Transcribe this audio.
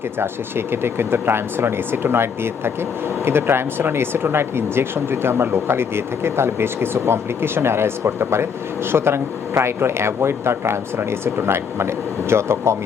আসে, সেক্ষেত্রে কিন্তু ট্রায়ামসিনোলোন এসিটোনাইড দিয়ে থাকি। কিন্তু triamcinolone acetonide injection যদি আমরা লোকালি দিয়ে থাকি, তাহলে বেশ কিছু কমপ্লিকেশন অ্যারাইজ করতে পারে। সুতরাং try to avoid the triamcinolone acetonide, মানে যত কম।